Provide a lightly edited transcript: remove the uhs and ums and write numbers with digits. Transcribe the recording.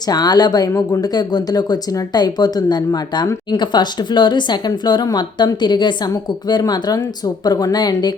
చాలా భయము, గుండెకాయ గొంతులోకి వచ్చినట్టు అయిపోతుంది అనమాట. ఇంకా first floor, second floor మొత్తం తిరిగేసాము. కుక్వేర్ మాత్రం సూపర్గా ఉన్నాయండి.